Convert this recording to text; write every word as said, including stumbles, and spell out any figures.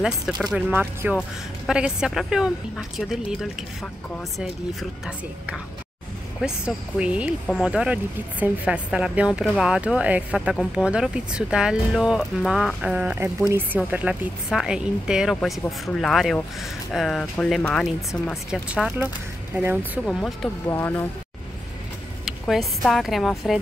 L'Est è proprio il marchio, mi pare che sia proprio il marchio del Lidl che fa cose di frutta secca. Questo qui, il pomodoro di pizza in festa, l'abbiamo provato, è fatta con pomodoro pizzutello, ma eh, è buonissimo per la pizza, è intero, poi si può frullare o eh, con le mani, insomma, schiacciarlo, ed è un sugo molto buono. Questa crema fredda.